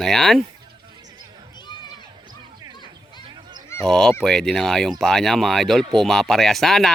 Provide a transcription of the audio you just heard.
Ayan. Oo, pwede na nga yung paa niya mga idol. Pumaparehas na.